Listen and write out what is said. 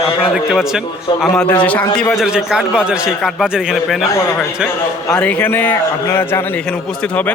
আপনারা দেখতে পাচ্ছেন আমাদের যে শান্তিবাজার যে কাঠবাজার, সেই কাঠবাজার এখানে প্যানেল করা হয়েছে। আর এখানে আপনারা জানেন এখানে উপস্থিত হবেন।